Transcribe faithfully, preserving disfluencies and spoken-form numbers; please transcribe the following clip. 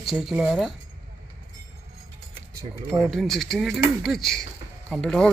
छः किलो आ रहा, fourteen sixteen eighteen pitch complete हो।